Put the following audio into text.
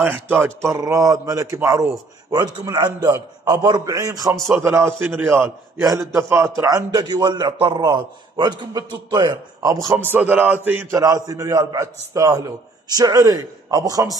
يحتاج، طراد ملكي معروف. وعندكم العندق أبو 40 35 ريال يا أهل الدفاتر، عندك يولع طراد. وعندكم بنت الطير أبو 35 30 ريال بعد تستاهلوا. شعري أبو.